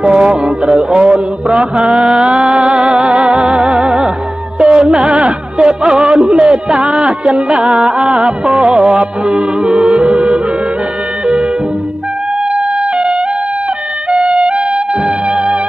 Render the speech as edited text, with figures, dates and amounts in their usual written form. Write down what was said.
បងត្រូវអូនប្រហា ពេលណាទើបអូនមេត្តាចិន្តាភព។